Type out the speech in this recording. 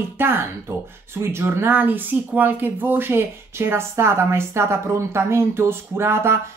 Tanto sui giornali, sì, qualche voce c'era stata, ma è stata prontamente oscurata.